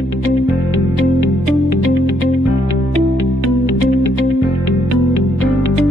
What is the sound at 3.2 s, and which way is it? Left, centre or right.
Music, left.